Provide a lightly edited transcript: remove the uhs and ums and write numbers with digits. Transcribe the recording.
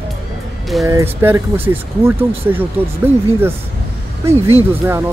Espero que vocês curtam, sejam todos bem-vindas, bem-vindos, né, à nossa.